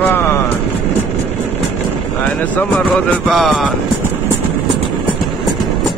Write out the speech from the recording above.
Eine Sommerrodelbahn.